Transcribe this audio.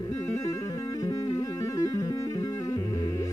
(no speech)